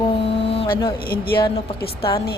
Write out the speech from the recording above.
Ano, Indiano, Pakistani.